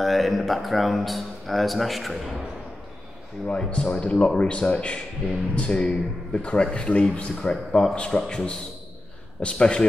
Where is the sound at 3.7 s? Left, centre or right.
Centre.